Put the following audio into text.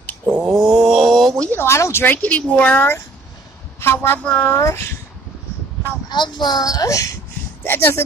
Oh, well, you know, I don't drink anymore. However, that doesn't